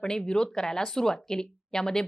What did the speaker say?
विरोध करायला सुरुवात केली. यामध्ये